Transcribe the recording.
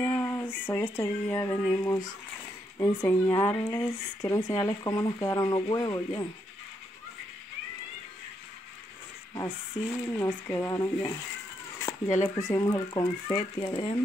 Hoy este día venimos a enseñarles, quiero enseñarles cómo nos quedaron los huevos ya. Así nos quedaron ya. Ya le pusimos el confeti adentro.